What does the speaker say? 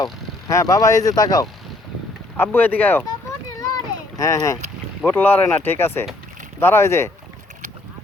হ্যাঁ বাবা, এই যে তাকাও। আব্বু এদিকে আয়ো। হ্যাঁ হ্যাঁ, বোট লড়ে না, ঠিক আছে। দাঁড়াও, এই যে।